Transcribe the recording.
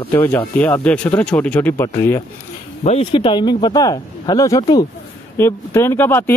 हुए जाती है। आप देख सकते हो छोटी छोटी पटरी है। भाई इसकी टाइमिंग पता है? हेलो छोटू, ये ट्रेन कब आती है?